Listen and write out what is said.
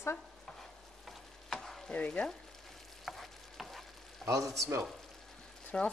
Here we go. How's it smell? It smells